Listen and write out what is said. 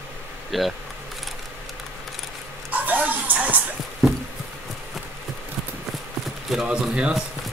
Yeah. Get eyes on house.